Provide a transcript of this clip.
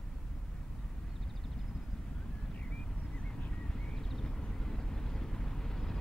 (no speech)